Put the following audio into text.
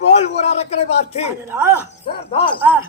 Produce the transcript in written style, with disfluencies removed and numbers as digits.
போல் ஒரு அரக்கனை பார்த்து சேர்ந்தால்.